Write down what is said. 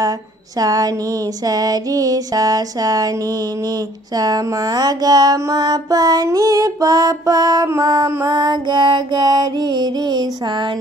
ச நி ச ரி ச ச நி நி ச ம க ம ப நி ப ப ம ம க க ரி ரி ச.